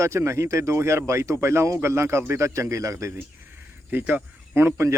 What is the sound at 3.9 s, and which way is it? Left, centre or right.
Speech, right.